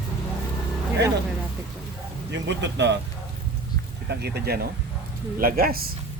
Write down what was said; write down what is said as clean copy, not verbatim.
Hindi na ako lalapit doon. Yung buntot na. Kitang-kita dyan, oh. Lagas.